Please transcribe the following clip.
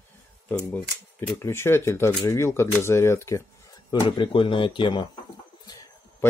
Как бы переключатель, также вилка для зарядки. Тоже прикольная тема.